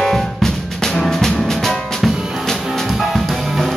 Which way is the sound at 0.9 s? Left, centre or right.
Centre.